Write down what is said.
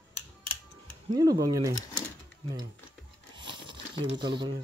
Ini lubangnya nih. Nih. Ini buka lubangnya.